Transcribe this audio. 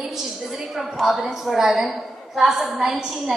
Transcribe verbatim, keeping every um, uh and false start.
She's visiting from Providence, Rhode Island, class of nineteen ninety.